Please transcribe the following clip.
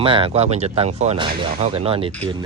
มากว่าเพิ่นจะตั้งฟอหนาแล้วเฮาก็นอนได้ตื่น